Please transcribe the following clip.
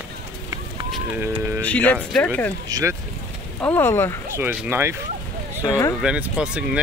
Jilet derken? Evet, jilet. Allah Allah. So it's knife. So when it's passing.